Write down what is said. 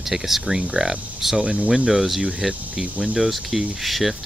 Take a screen grab. So in Windows, you hit the Windows key, Shift